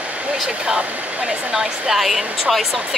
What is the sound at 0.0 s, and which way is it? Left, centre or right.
Vehicle, right.